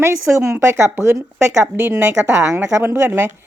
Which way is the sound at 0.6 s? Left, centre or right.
Right.